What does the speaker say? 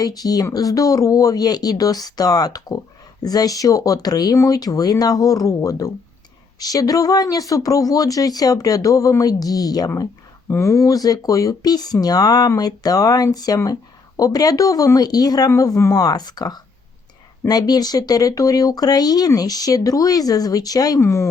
Їм здоров'я і достатку, за що отримують винагороду. Щедрування супроводжується обрядовими діями, музикою, піснями, танцями, обрядовими іграми в масках. На більшій території України щедрує зазвичай.